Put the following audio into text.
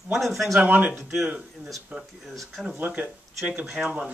One of the things I wanted to do in this book is kind of look at Jacob Hamblin.